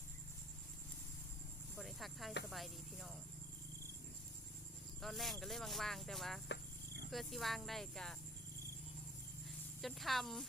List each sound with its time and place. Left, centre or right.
1.7 s cricket: centre
2.5 s speech: centre
4.9 s speech: centre
6.5 s cricket: left
7.1 s speech: centre
9.8 s speech: centre